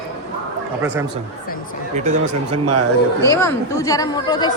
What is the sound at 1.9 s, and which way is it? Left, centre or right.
Speech, right.